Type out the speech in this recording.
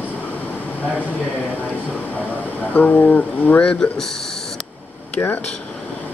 Red Scat.